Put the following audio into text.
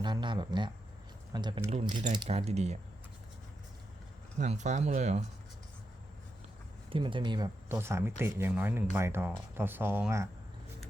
ด้านหน้าแบบเนี้ย มันจะเป็นรุ่นที่ได้การ์ดดีๆอะ หนังฟ้าหมดเลยเหรอ ที่มันจะมีแบบตัวสามมิติอย่างน้อยหนึ่งใบต่อซองอะ